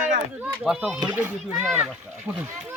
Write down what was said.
বাসটা ঘুরে দিয়ে তুই উঠে গেল বাসটা।